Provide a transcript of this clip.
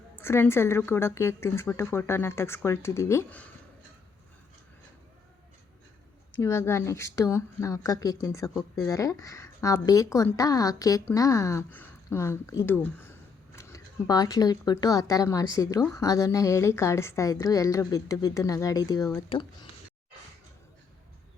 Friends ಎಲ್ಲರೂ ಕೂಡ cake ತಿನ್ನಿಸ್ಬಿಟ್ಟು ಫೋಟೋನ ತೆಗೆಸ್ಕೊಳ್ತಿದ್ದೀವಿ. ಇವಾಗ ನೆಕ್ಸ್ಟು ನಮ್ಮ ಅಕ್ಕ ಕೇಕ್ ತಿನ್ಸೋಕೆ ಹೋಗ್ತಿದ್ದಾರೆ. ಬೇಕು ಅಂತ ಆ ಕೇಕ್ನ ಇದು ಬಾಟ್ಲು ಇಟ್ಬಿಟ್ಟು ಆ ಥರ ಮಾಡಿಸಿದ್ರು. ಅದನ್ನು ಹೇಳಿ ಕಾಡಿಸ್ತಾಯಿದ್ರು. ಎಲ್ಲರೂ ಬಿದ್ದು ಬಿದ್ದು ನಗಾಡಿದ್ದೀವಿ ಅವತ್ತು.